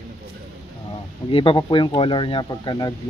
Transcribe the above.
Mag-iba pa po yung color niya pagka nag